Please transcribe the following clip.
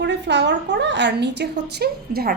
করে ফ্লাওয়ার করা, আর নিচে হচ্ছে ঝাড়।